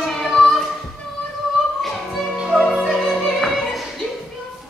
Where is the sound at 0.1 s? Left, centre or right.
Centre.